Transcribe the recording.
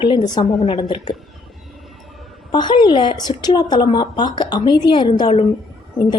இந்த சம்பவம் நடந்திருக்கு. பகலில் சுற்றுலாத்தலமாக பார்க்க அமைதியாக இருந்தாலும் இந்த